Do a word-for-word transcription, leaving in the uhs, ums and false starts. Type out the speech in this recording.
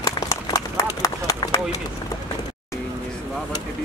Слава Тебе.